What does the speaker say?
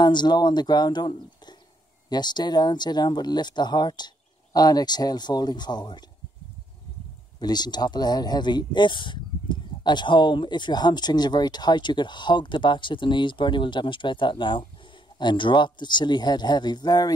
Hands low on the ground. Don't, yes, stay down, stay down, but lift the heart. And exhale, folding forward. Releasing top of the head heavy. If at home, if your hamstrings are very tight, you could hug the backs of the knees. Bernie will demonstrate that now. And drop the silly head heavy. Very